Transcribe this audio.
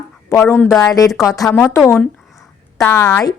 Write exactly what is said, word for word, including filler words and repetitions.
পরম দয়ালের কথা মতন তাই।